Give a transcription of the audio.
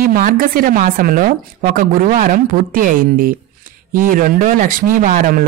ఈ మార్గశిర మాసంలో ఒక గురువారం పూర్తి అయింది. ఈ రెండో లక్ష్మీవారంలో.